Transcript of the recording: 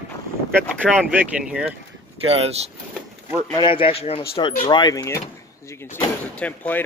Got the Crown Vic in here because my dad's actually going to start driving it. As you can see, there's a temp plate.